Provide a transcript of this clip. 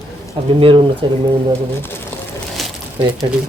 আপনি মেরুন চাইলে মেরুন দেওয়া যাবে। ওই একটা ডিজাইন।